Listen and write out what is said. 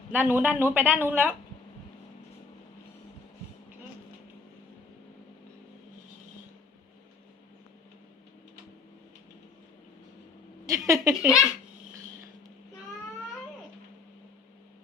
ด้านนู้นด้านนู้นไปด้านนู้นแล้ว น้อง